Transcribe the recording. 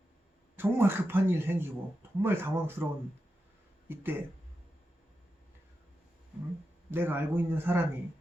정말 급한 일 생기고 정말 당황스러운 이때, 응? 내가 알고 있는 사람이.